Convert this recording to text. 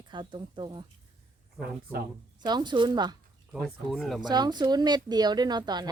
เขาตรง 20 ๆ20บ่ 20ละมัน 20เม็ดเดียวด้วยเนาะตอนนั้น